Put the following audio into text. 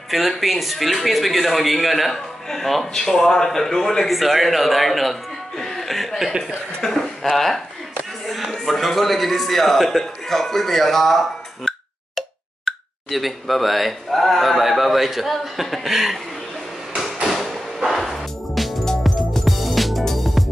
Philippines. Philippines pa gyud akong giingon ha. Oh. Joan, doon lagi So Arnold, Arnold. Ha? Pagdugo lagi ni siya. Kapoy ba nga? Dibi, bye-bye. Bye-bye, bye-bye, Cho.